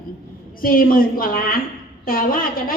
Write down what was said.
40,000 กว่าล้าน แต่ว่าจะได้